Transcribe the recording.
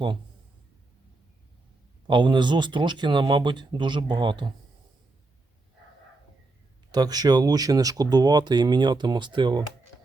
А внизу стружки, мабуть, дуже багато. Так що лучше не шкодувати і міняти мастило.